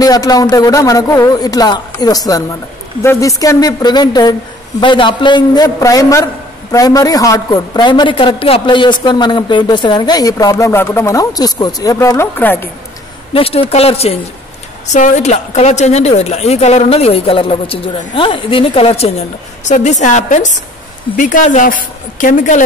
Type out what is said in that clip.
అట్లా ఉంటే కూడా మనకు ఇట్లా ఇది వస్తుంది అనమాట. This can be prevented by the applying the primary hard coat. Primary కరెక్ట్గా అప్లై చేసుకొని మనం పెయింట్ వేస్తే కనుక ఈ ప్రాబ్లం రాకుండా మనం చూసుకోవచ్చు. ఏ problem? Cracking. Next colour change. So ఇట్లా కలర్ చేంజ్ అంటే ఇట్లా ఈ కలర్ ఉన్నది ఈ కలర్లోకి వచ్చింది చూడండి, దీన్ని కలర్ చేంజ్ అంటారు. So this happens because of chemical.